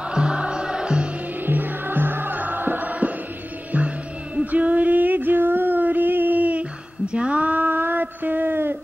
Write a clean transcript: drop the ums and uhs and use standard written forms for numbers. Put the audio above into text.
जुरी जुरी जात।